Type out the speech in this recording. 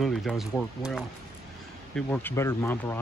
Really does work well. It works better than my